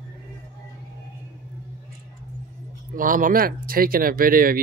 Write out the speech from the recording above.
Mom, I'm not taking a video of you.